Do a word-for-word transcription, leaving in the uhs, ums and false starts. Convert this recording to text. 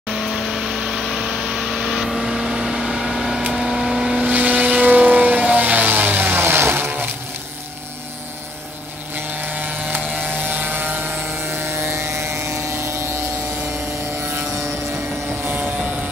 (no speech)